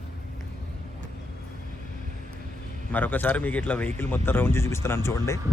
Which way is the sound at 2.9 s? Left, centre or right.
Centre.